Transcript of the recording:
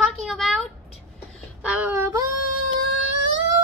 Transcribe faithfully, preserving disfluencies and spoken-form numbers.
Talking about.